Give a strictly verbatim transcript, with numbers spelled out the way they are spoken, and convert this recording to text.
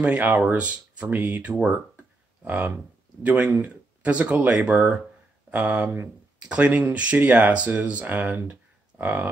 Many hours for me to work, um, doing physical labor, um, cleaning shitty asses, and uh,